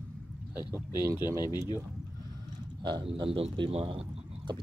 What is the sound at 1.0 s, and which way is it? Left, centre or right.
Speech, right.